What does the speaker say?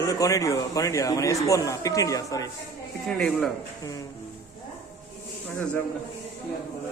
Conidia, conidia মানে স্পন না, পিকনিডিয়া, sorry. Picnic এগুলো। হুম। আচ্ছা, যাক।